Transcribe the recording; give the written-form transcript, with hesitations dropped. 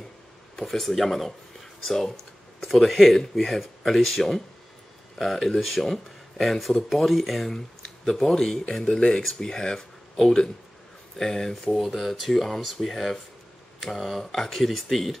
Professor Yamano. So for the head we have Elysion, and for the body and the legs we have Odin, and for the two arms we have Achilles Steed.